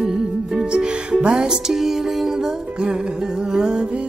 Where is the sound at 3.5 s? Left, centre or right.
Right.